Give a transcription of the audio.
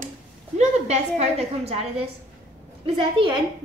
You know the best part that comes out of this? Is at the end.